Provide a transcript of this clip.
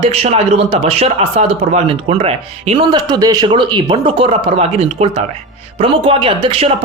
ಅಧ್ಯಕ್ಷನಾಗಿರುವಂತಹ ಬಶರ್ ಅಸಾದ್ ಪರವಾಗಿ ನಿಂತ್ಕೊಂಡ್ರೆ, ಇನ್ನೊಂದಷ್ಟು ದೇಶಗಳು ಈ ಬಂಡುಕೋರರ ಪರವಾಗಿ ನಿಂತ್ಕೊಳ್ತವೆ. ಪ್ರಮುಖವಾಗಿ ಅಧ್ಯಕ್ಷನ